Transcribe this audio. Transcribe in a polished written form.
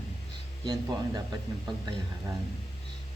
Yan po ang dapat niyong pagbayaran.